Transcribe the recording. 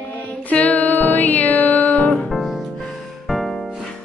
To you.